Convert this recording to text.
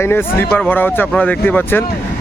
লাইনে স্লিপার ভরা হচ্ছে, আপনারা দেখতেই পাচ্ছেন।